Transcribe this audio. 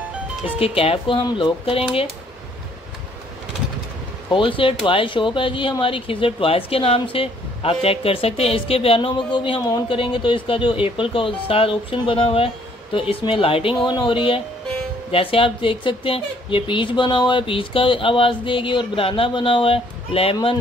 इसके कैप को हम लॉक करेंगे। Wholesale toy shop है जी हमारी, खिज़र टॉयज़ के नाम से, आप चेक कर सकते हैं। इसके पियानो को भी हम ऑन करेंगे तो इसका जो एप्पल का साथ ऑप्शन बना हुआ है तो इसमें लाइटिंग ऑन हो रही है। जैसे आप देख सकते हैं ये पीच बना हुआ है, पीच का आवाज़ देगी, और बनाना बना हुआ है, लेमन।